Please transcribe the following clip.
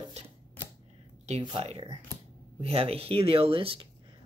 Dewpider. We have a Heliolisk.